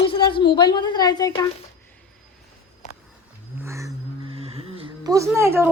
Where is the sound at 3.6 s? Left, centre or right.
Centre.